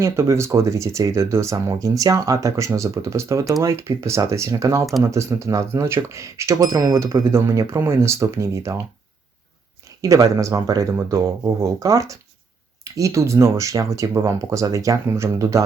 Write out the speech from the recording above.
То обов'язково дивіться це відео до самого кінця, а також не забудьте поставити лайк, підписатися на канал та натиснути на дзвіночок, щоб отримувати повідомлення про мої наступні відео. І давайте ми з вами перейдемо до Google карт. І тут знову ж я хотів би вам показати, як ми можемо додати.